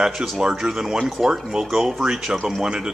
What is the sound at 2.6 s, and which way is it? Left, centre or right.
Speech, right.